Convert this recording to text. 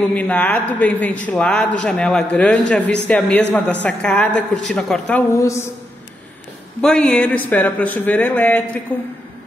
Iluminado, bem ventilado, janela grande, a vista é a mesma da sacada, cortina corta-luz. Banheiro, espera para chuveiro elétrico.